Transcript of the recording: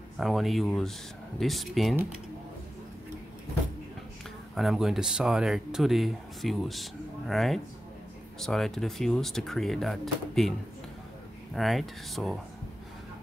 I'm going to use this pin and I'm going to solder to the fuse, right? Solder to the fuse to create that pin, right? So